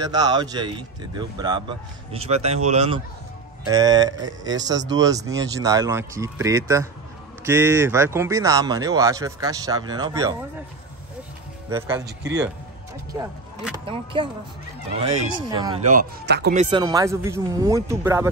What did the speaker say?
Da Audi aí, entendeu? Braba. A gente vai estar enrolando essas duas linhas de nylon aqui, preta, porque vai combinar, mano. Eu acho que vai ficar chave, né não, Biel? Vai ficar de cria? Aqui, ó. Então aqui, ó. Então é isso, família, ó. Tá começando mais um vídeo muito brabo.